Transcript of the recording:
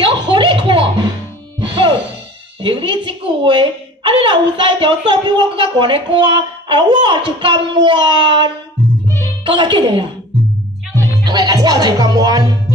予你看。好，凭你这句话，啊，你若有才调做比我阁较悬的官，啊，我就甘愿。讲较紧的啦，我就甘愿。